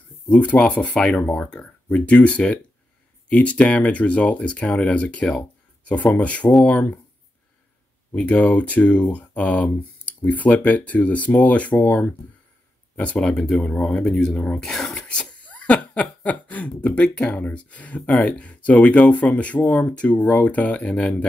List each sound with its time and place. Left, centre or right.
0.3 s speech: centre
3.3 s laughter: centre
8.1 s laughter: centre
12.9 s speech: centre
14.6 s speech: centre
15.0 s laughter: centre